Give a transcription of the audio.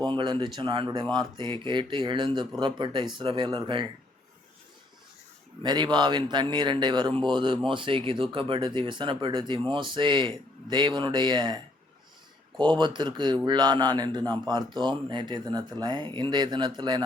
போங்கள் என்று சொன்ன ஆண்டுடைய வார்த்தையை கேட்டு எழுந்து புறப்பட்ட இஸ்ரவேலர்கள் மெரிபாவின் தண்ணீர் அண்டை வரும்போது மோசேக்கு துக்கப்படுத்தி விசனப்படுத்தி மோசே தேவனுடைய கோபத்திற்கு உள்ளானான் என்று நாம் பார்த்தோம் நேற்றைய தினத்தில். இன்றைய தினத்தில்.